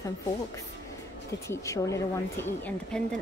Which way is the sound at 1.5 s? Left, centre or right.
Centre.